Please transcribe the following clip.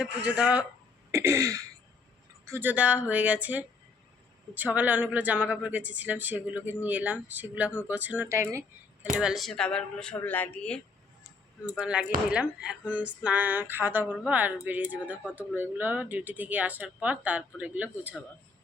পুজো দেওয়া হয়ে গেছে। সকালে অনেকগুলো জামা কাপড় কেচেছিলাম, সেগুলোকে নিয়ে এলাম। সেগুলো এখন গোছানোর টাইম নেই, খালি বালিশের কাভারগুলো সব লাগিয়ে লাগিয়ে নিলাম। এখন খাওয়া দাওয়া করবো আর বেরিয়ে যাবো। দেখো কতগুলো, এগুলো ডিউটি থেকে আসার পর তারপর এগুলো গুছাবো।